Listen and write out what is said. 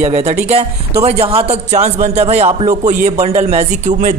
गया था, ठीक है। तो भाई जहां तक चांस बनता है भाई आप लोग को ये bundle magic cube में।